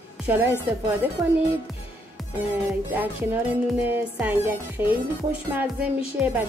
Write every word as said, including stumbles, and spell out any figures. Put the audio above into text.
انشالله استفاده کنید. در کنار نون سنگک خیلی خوشمزه می‌شه.